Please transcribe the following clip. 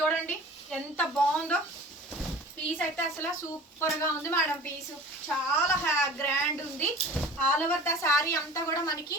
చూడండి ఎంత బాగుందో పీస్ అయితే, అసలు సూపర్గా ఉంది మేడం. పీసు చాలా గ్రాండ్ ఉంది. All over the sari అంతా కూడా మనకి.